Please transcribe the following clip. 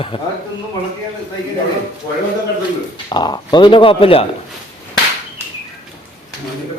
ആ, അപ്പൊ പിന്നെ കുഴപ്പമില്ല.